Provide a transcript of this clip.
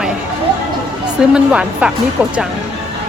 ซื้อมันหวานฝากมิโกจัง